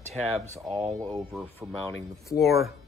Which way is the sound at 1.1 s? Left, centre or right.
Centre.